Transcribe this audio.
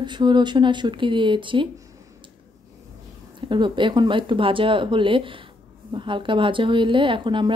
রসুন আর শুটকি দিয়েছি। এখন একটু ভাজা হলে, হালকা ভাজা হইলে এখন আমরা